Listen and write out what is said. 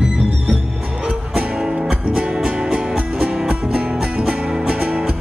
(no speech)